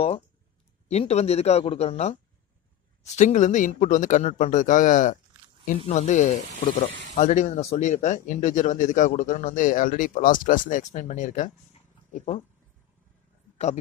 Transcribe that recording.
Int வந்து எதுக்காக கொடுக்குறோன்னா ஸ்ட்ரிங்லேருந்து input வந்து கன்வெர்ட் பண்ணுறதுக்காக இன்ட்னு வந்து கொடுக்குறோம். ஆல்ரெடி வந்து நான் சொல்லியிருப்பேன் இன்டிஜர் வந்து எதுக்காக கொடுக்குறோன்னு வந்து ஆல்ரெடி லாஸ்ட் கிளாஸில் எக்ஸ்பிளைன் பண்ணியிருக்கேன். இப்போ காப்பி.